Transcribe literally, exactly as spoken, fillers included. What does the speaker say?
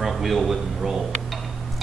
Front wheel wouldn't roll.